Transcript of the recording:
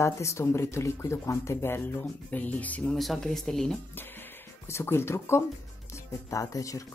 Guardate sto ombretto liquido quanto è bello, bellissimo. Ho messo anche le stelline. Questo qui è il trucco. Aspettate, cerco.